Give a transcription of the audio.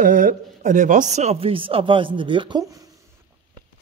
Eine wasserabweisende Wirkung.